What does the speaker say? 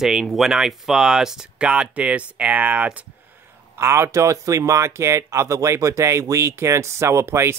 When I first got this at Outdoor Flea Market of the Labor Day weekend celebration.